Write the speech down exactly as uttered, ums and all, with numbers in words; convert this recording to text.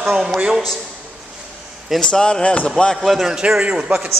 Chrome wheels. Inside it has a black leather interior with bucket